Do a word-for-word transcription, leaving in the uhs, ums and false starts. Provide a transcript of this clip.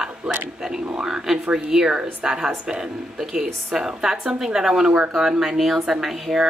length anymore, and for years that has been the case. So that's something that I want to work on, my nails and my hair.